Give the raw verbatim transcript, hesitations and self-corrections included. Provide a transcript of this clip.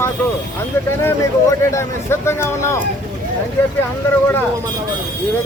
మాకు అందుకనే మీకు ఓటేయడానికి మేము సిద్ధంగా ఉన్నాం అని చెప్పి అందరూ కూడా ఈ విధంగా.